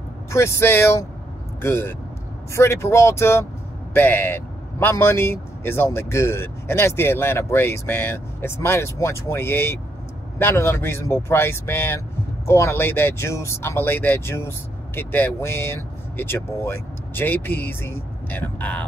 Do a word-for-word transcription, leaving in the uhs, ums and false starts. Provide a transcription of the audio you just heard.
Chris Sale, good. Freddy Peralta, bad. My money is on the good. And that's the Atlanta Braves, man. It's minus one twenty-eight. Not an unreasonable price, man. Go on and lay that juice. I'ma lay that juice. Get that win. It's your boy, J Peasy, and I'm out.